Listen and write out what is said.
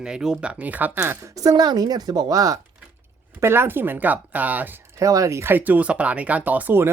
ในรูปแบบนี้ครับซึ่งร่างนี้เนี่ยจะบอกว่า เป็นร่างที่เหมือนกับใช้ว่าอะไรดีไคจูสัตว์ประหลาดในการต่อสู้เนอะ